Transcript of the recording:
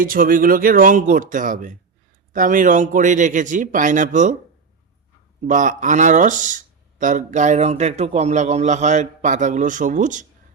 এই ছবিগুলোকে রং করতে হবে। তা আমি রং করেই রেখেছি। পাইনাপেল বা আনারস, তার গায়ের রংটা একটু কমলা কমলা হয়, পাতাগুলো সবুজ।